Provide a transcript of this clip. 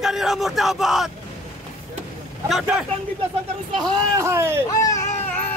Murdabad. Captain Vipin Shankar Mishra hi hi.